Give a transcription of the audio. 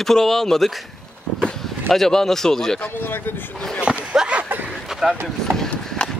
Prova almadık. Acaba nasıl olacak? Tam olarak da düşündüğümü yaptım. Tertemiz.